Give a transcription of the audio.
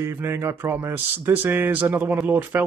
Evening, I promise. This is another one of Lord